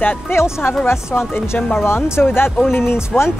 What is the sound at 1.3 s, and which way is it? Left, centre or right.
Speech, left.